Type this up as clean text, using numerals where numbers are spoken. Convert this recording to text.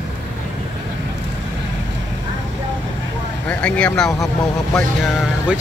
Đấy, anh em nào hợp màu hợp mệnh với.